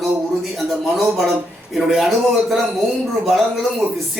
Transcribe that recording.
உறுதி, அந்த மனோபலம். என்னுடைய அனுபவத்தில் 3 பலங்களும் உங்களுக்கு.